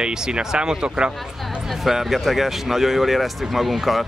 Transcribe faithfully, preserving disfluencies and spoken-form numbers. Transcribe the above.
Szín a számotokra? Fergeteges, nagyon jól éreztük magunkat.